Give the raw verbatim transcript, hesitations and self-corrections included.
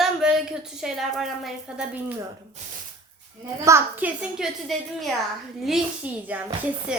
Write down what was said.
Böyle kötü şeyler var Amerika'da bilmiyorum. Neden? Bak, kesin kötü dedim ya. Linç yiyeceğim kesin.